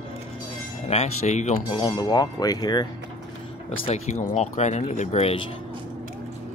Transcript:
And actually, you go along the walkway here. Looks like you can walk right under the bridge.